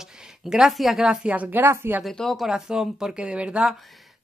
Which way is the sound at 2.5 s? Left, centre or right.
Centre.